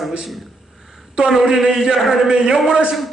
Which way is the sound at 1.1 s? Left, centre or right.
Centre.